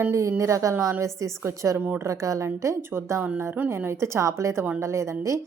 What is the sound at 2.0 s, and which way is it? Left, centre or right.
Speech, right.